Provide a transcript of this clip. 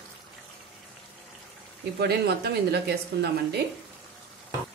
ఈ పొడిని మొత్తం ఇందులోకి వేసుకుందామండి.